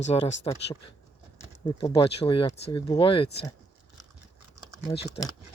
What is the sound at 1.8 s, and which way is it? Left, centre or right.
Speech, centre.